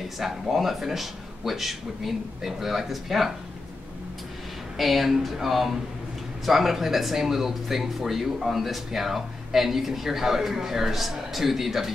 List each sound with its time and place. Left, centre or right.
0.2 s speech: centre
4.7 s speech: centre